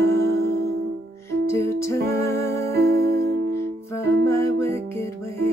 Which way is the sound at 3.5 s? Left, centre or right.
Centre.